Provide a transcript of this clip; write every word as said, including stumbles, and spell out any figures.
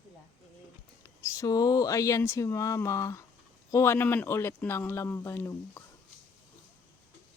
So, ayan si Mama. Kuha naman ulit ng lambanog.